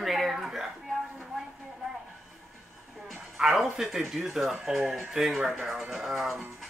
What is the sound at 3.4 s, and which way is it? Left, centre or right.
Speech, centre.